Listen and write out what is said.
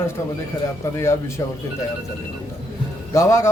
महाराष्ट्रामध्ये खऱ्या अर्थाने या विषयावरती तयार झालेला होता. गावागाव.